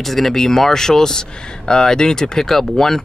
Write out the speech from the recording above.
Which is gonna be Marshalls. I do need to pick up one